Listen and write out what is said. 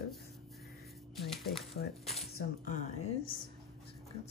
My fake foot some eyes. I've got